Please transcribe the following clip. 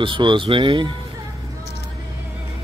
Pessoas vêm.